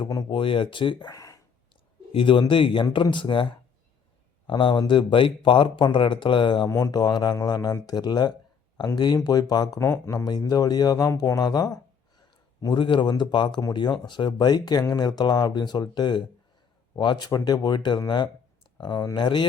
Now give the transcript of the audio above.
போயாச்சு. இது வந்து என்ட்ரன்ஸுங்க. ஆனால் வந்து பைக் பார்க் பண்ணுற இடத்துல அமௌண்ட் வாங்குறாங்களா என்னன்னு தெரில. அங்கேயும் போய் பார்க்கணும். நம்ம இந்த வழியாக தான் போனால் தான் முருகரை வந்து பார்க்க முடியும். ஸோ பைக் எங்கே நிறுத்தலாம் அப்படின்னு சொல்லிட்டு வாட்ச் பண்ணிட்டே போயிட்டு இருந்தேன். நிறைய.